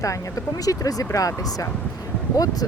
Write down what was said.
Питання, допоможіть розібратися. От.